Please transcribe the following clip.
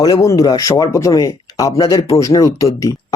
তাহলে বন্ধুরা, সবার প্রথমে আপনাদের প্রশ্নের উত্তর দিই।